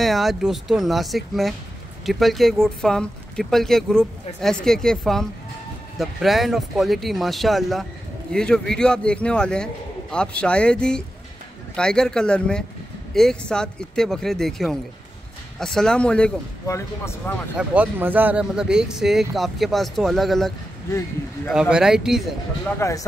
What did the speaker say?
आज दोस्तों नासिक में triple K goat farm, triple K group, SKK farm, the brand of quality, माशाअल्लाह। ये जो वीडियो आप देखने वाले हैं, आप शायद ही टाइगर कलर में एक साथ इतने बकरे देखे होंगे। अस्सलाम वालेकुम। वालेकुम अस्सलाम। बहुत मज़ा आ रहा है, मतलब एक से एक आपके पास तो अलग अलग जी जी जी वैरायटीज़ है। अल्लाह का।